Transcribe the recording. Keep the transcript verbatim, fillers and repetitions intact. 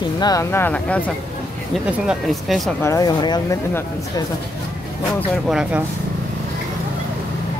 Sin nada, nada a la casa. Y esta es una tristeza para ellos, realmente es una tristeza. Vamos a ver por acá.